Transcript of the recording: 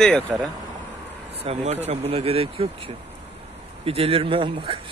Yakar ha. Sen varken buna gerek yok ki. Bir delirmeyen bakar.